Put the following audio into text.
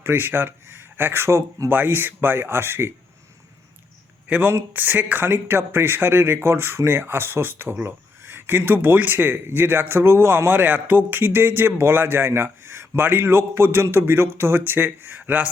Pressure 122/80 এবং সে খানিকটা প্রেশারের রেকর্ড শুনে আশ্বস্ত হলো, কিন্তু বলছে যে ডাক্তারবাবু, আমার এত খিদে যে বলা যায় না, বাড়ির লোক পর্যন্ত বিরক্ত হচ্ছে।